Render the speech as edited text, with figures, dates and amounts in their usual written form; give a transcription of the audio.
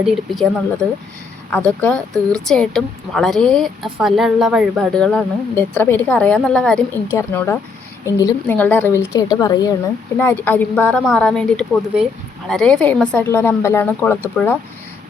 ഇടിപ്പിക്കുക എന്നുള്ളത്. അതൊക്കെ തീർച്ചയായിട്ടും വളരെ ഫലമുള്ള വഴിപാടുകളാണ്. ഇത് എത്ര പേർക്ക് അറിയാമെന്നുള്ള കാര്യം എനിക്കറിഞ്ഞൂടാ, എങ്കിലും നിങ്ങളുടെ അറിവിലേക്കായിട്ട് പറയുകയാണ്. പിന്നെ അരിമ്പാറ മാറാൻ വേണ്ടിയിട്ട് പൊതുവേ വളരെ ഫേമസ് ആയിട്ടുള്ള ഒരു അമ്പലമാണ് കുളത്തൂപ്പുഴ.